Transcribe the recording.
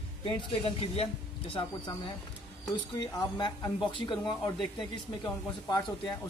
Paint spray gun खरीदी है, जैसा आपको सामने है। तो इसको आप मैं अनबॉक्सिंग करूंगा और देखते हैं कि इसमें कौन कौन से पार्ट्स होते हैं और।